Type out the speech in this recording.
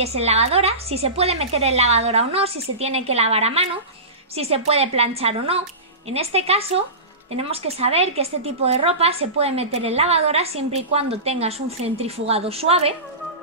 Es en lavadora, si se puede meter en lavadora o no, si se tiene que lavar a mano, si se puede planchar o no. En este caso, tenemos que saber que este tipo de ropa se puede meter en lavadora siempre y cuando tengas un centrifugado suave.